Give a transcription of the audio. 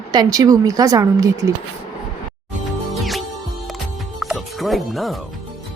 त्यांची भूमिका जाणून घेतली. Subscribe now.